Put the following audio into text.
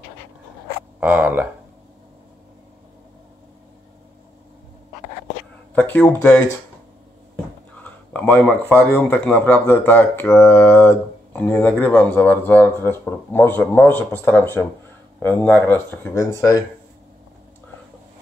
Ale taki update na moim akwarium. Tak naprawdę tak nie nagrywam za bardzo, ale teraz może postaram się nagrać trochę więcej.